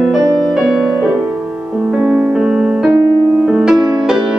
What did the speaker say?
(no speech)